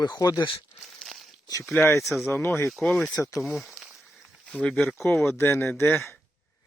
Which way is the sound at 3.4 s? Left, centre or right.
Centre.